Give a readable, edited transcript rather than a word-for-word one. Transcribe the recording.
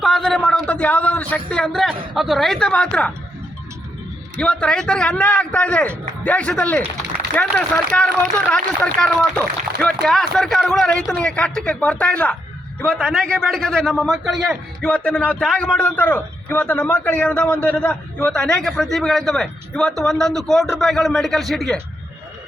ಉತ್ಪಾದನೆ ಮಾಡುವಂಥದ್ದು ಯಾವುದಾದ್ರೂ ಶಕ್ತಿ ಅಂದರೆ ಅದು ರೈತ ಮಾತ್ರ. ಇವತ್ತು ರೈತರಿಗೆ ಅನ್ಯಾಯ ಆಗ್ತಾ ಇದೆ ದೇಶದಲ್ಲಿ. ಕೇಂದ್ರ ಸರ್ಕಾರ ಇರ್ಬೋದು, ರಾಜ್ಯ ಸರ್ಕಾರ ಇರ್ಬೋದು, ಇವತ್ತು ಯಾವ ಸರ್ಕಾರಗಳು ರೈತನಿಗೆ ಕಷ್ಟಕ್ಕೆ ಬರ್ತಾ ಇಲ್ಲ. ಇವತ್ತು ಅನೇಕ ಬೇಡಿಕೆ ಇದೆ ನಮ್ಮ ಮಕ್ಕಳಿಗೆ. ಇವತ್ತಿನ ನಾವು ತ್ಯಾಗ ಮಾಡಿದಂಥವ್ರು ಇವತ್ತು ನಮ್ಮ ಮಕ್ಕಳಿಗೆ ಏನದ ಒಂದು ಏನದ, ಇವತ್ತು ಅನೇಕ ಪ್ರತಿಭೆಗಳಿದ್ದಾವೆ. ಇವತ್ತು ಒಂದೊಂದು ಕೋಟಿ ರೂಪಾಯಿಗಳು ಮೆಡಿಕಲ್ ಶೀಟ್ಗೆ.